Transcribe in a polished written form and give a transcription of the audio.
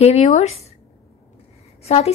Hey viewers, साथ ही।